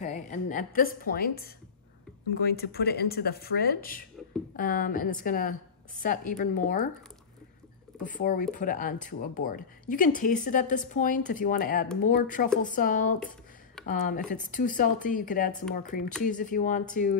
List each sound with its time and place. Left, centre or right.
0.0 s a woman's voice: left
8.0 s speech: left